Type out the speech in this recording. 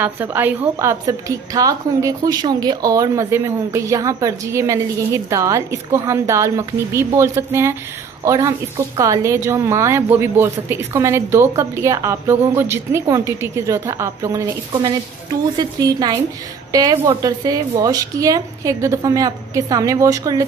आप सब I hope आप सब ठीक ठाक होंगे, खुश होंगे और मज़े में होंगे। यहाँ पर जी ये मैंने लिए है दाल, इसको हम दाल मखनी भी बोल सकते हैं और हम इसको काले जो माँ है वो भी बोल सकते हैं। इसको मैंने 2 कप लिया, आप लोगों को जितनी क्वांटिटी की ज़रूरत है आप लोगों ने। इसको मैंने 2 से 3 time tap water से वॉश किया है, 1-2 दफ़ा मैं आपके सामने वॉश कर लेती।